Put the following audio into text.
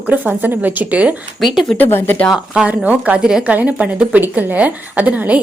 ஃபங்க்ஷனை வச்சுட்டு வீட்டை விட்டு வந்துட்டான். காரணம் கதிரை கல்யாணம் பண்ணது பிடிக்கல, அதனால.